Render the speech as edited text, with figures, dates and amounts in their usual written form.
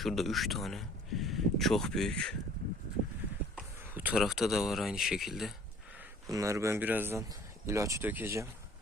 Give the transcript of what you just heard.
Şurada 3 tane çok büyük. Bu tarafta da var aynı şekilde. Bunları ben birazdan ilaç dökeceğim.